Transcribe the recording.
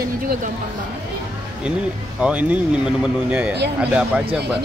Ini juga gampang banget. Ini menu-menunya ya? Iya, ada apa aja, Mbak?